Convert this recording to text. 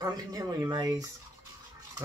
I'm continually amazed.